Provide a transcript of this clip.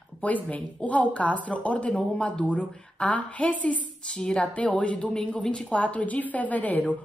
Pois bem, o Raul Castro ordenou o Maduro a resistir até hoje, domingo 24 de fevereiro.